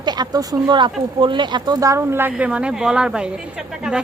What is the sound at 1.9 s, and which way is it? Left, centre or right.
Speech, right.